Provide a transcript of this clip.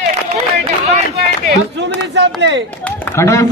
2 minutes of play. கடைசி.